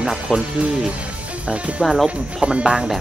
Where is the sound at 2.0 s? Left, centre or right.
Right.